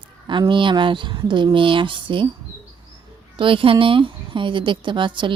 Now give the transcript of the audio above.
আমি আমার দুই মেয়ে আসছি। তো এখানে এই যে দেখতে পাচ্ছ।